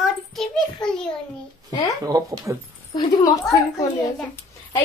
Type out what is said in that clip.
ମତେ ବି ଖୋଲିବନି। କହୁଛି ମତେ ବି ଖୋଲି।